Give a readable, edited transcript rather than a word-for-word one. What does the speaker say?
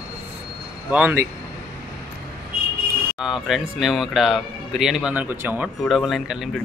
బాగుంది. ఫ్రెండ్స్, మేము ఇక్కడ బిర్యానీ బంధానికి వచ్చాము. 299 అన్లిమిటెడ్.